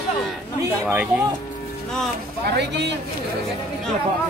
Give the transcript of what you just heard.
Wah, iki. Karo iki.